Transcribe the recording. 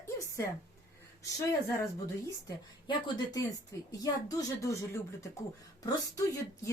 І все. Що я зараз буду їсти, як у дитинстві. Я дуже-дуже люблю таку просту.